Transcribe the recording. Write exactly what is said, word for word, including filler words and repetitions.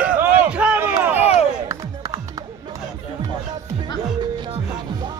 Come on!